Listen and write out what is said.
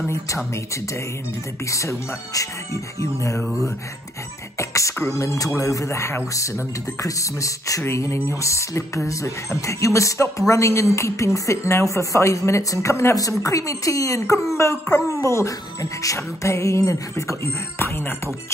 Tummy today, and there'd be so much, you know, excrement all over the house and under the Christmas tree and in your slippers. You must stop running and keeping fit now for 5 minutes and come and have some creamy tea and crumbo crumble and champagne, and we've got you pineapple.